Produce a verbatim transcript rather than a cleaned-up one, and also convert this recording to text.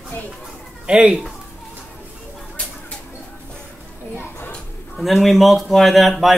Eight. Eight. And then we multiply that by